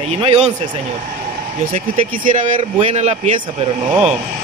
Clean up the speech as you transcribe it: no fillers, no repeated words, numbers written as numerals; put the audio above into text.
Allí no hay 11, señor. Yo sé que usted quisiera ver buena la pieza, pero no.